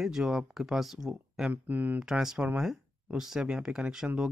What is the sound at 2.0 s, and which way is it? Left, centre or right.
Speech, centre.